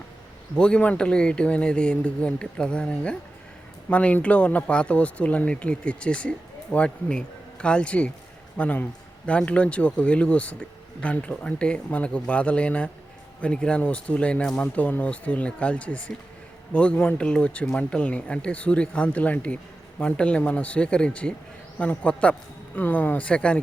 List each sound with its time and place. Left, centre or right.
0.5 s a man's voice: centre